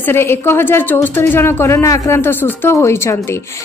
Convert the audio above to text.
ଦେଶରେ 1074 ଜଣ କରୋନା ଆକ୍ରାନ୍ତ ସୁସ୍ଥ ହୋଇଛନ୍ତି।